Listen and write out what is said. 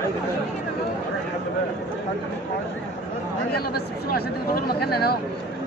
يلا بس بسرعة عشان تيجي تقعدوا مكاننا هنا اهو.